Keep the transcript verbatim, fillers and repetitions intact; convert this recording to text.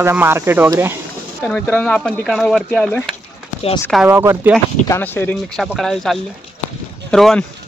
Market वगैरे. तर मित्रांनो, आपण ठिकाणावरती आलो आहे, त्या स्कायवॉकवरती आहे. ठिकाणं शेअरिंग रिक्षा पकडायला चाललो. रोहन.